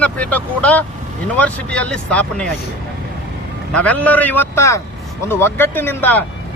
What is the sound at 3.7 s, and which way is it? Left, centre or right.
Speech, centre.